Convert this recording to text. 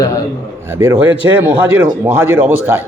বের হয়েছে মুহাজির অবস্থায়।